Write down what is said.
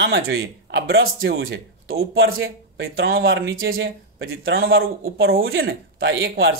આમાં જોઈએ, આ બ્રશ જેવું છે, તો ઉપર છે, પછી ત્રણ વાર નીચે છે, પછી ત્રણ વાર ઉપર હોવું છે ને, તો આ એક વાર.